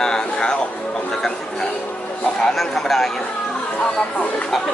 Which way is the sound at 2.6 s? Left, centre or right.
Centre.